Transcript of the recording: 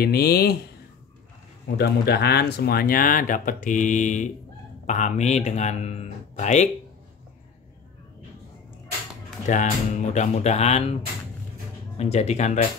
Ini mudah-mudahan semuanya dapat dipahami dengan baik dan mudah-mudahan menjadikan.